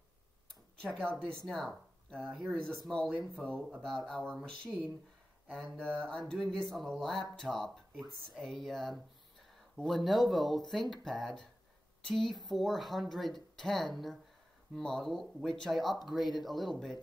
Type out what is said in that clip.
Check out this now. Here is a small info about our machine, and I'm doing this on a laptop. It's a Lenovo ThinkPad T410 model, which I upgraded a little bit.